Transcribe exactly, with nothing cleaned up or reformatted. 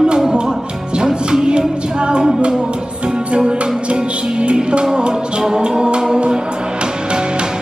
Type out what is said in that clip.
落，潮起又潮落，送走人间许多愁。